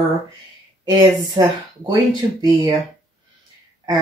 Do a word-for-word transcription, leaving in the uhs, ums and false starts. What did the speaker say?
Is uh, going to be.